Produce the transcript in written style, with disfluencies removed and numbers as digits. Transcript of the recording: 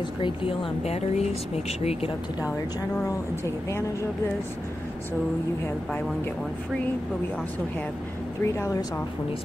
Great deal on batteries. Make sure you get up to Dollar General and take advantage of this. So you have buy one, get one free, but we also have $3 off when you